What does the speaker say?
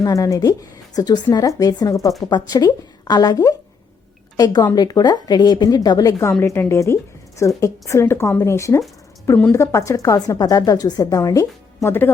అనేది. సో చూస్తున్నారా, వేరుశనగ పప్పు పచ్చడి అలాగే ఎగ్ ఆమ్లెట్ కూడా రెడీ అయిపోయింది. Double egg omelette అండి అది. So excellent combination. ఇప్పుడు ముందుగా పచ్చడికి కావాల్సిన పదార్థాలు చూసేద్దామండి. మొదటగా